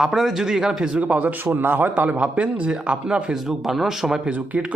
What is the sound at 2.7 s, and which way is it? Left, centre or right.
Speech, right.